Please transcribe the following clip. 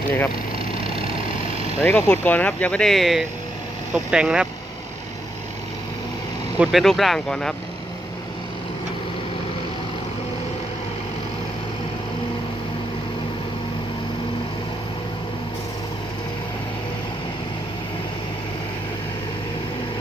นี่ครับ ตอนนี้ก็ขุดก่อนนะครับ ยังไม่ได้ ตกแต่งนะครับ ขุดเป็นรูปร่างก่อนนะครับ